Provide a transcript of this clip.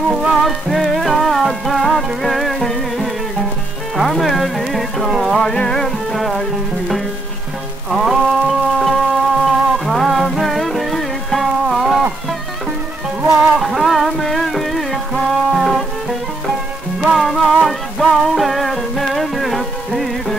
Azad veyik, Amerika yerteyik. Ah Amerika, vah Amerika, qanaş dağlar.